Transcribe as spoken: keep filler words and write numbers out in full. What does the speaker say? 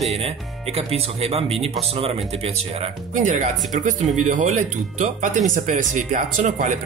Bene e capisco che ai bambini possono veramente piacere. Quindi ragazzi, per questo mio video haul è tutto. Fatemi sapere se vi piacciono, quale.